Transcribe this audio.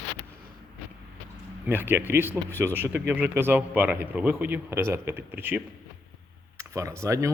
М'яке крісло, все зашито, як я вже казав, пара гідровиходів, розетка під причіп, фара заднього.